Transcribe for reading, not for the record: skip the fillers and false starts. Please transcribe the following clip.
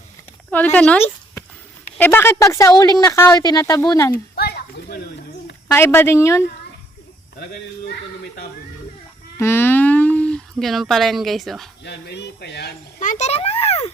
O, ganun? Eh, bakit pag sa uling na kahoy tinatabunan? Ah, iba din yun. Talaga niluluto na may tabon yun. Ganun pala yun, guys, oh. Yan, may huka yan. Ma, tara na!